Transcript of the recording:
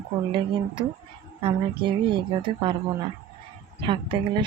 করলে কিন্তু আমরা কেউই এগোতে পারবো না। থাকতে গেলে।